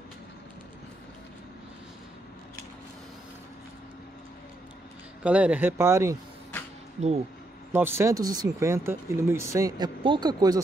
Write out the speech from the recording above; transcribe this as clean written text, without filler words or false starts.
Galera, reparem no 950 e no 1100, é pouca coisa.